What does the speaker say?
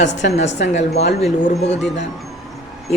கஷ்ட நஷ்டங்கள் வாழ்வில் ஒரு பகுதி தான்.